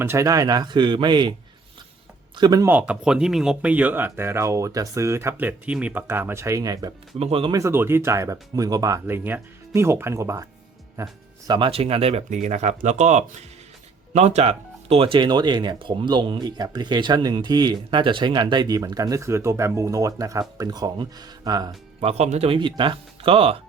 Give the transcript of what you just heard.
มันใช้ได้นะ คือมันเหมาะกับคนที่มีงบไม่เยอะอะแต่เราจะซื้อแท็บเล็ตที่มีปากกามาใช้ไงแบบ บางคนก็ไม่สะดวกที่จ่ายแบบหมื่นกว่าบาทอะไรเงี้ย นี่6,000กว่าบาท นะสามารถใช้งานได้แบบนี้นะครับ แล้วก็ นอกจากตัว JNote เองเนี่ย ผมลงอีกแอปพลิเคชันหนึ่งที่น่าจะใช้งานได้ดีเหมือนกันก็คือตัว Bamboo Note นะครับ เป็นของWacom น่าจะไม่ผิดนะ ก็